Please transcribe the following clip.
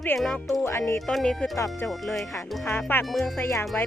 เลี้ยงนอกตู้อันนี้ต้นนี้คือตอบโจทย์เลยค่ะ ลูกค้าฝากเมืองสยามไว้